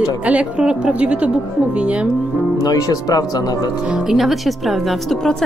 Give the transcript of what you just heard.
Ale jak prorok prawdziwy, to Bóg mówi, nie? No i się sprawdza nawet. I nawet się sprawdza, w 100%.